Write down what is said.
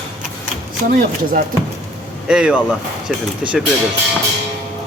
Sana yapacağız artık. Eyvallah şefim. Teşekkür ederiz.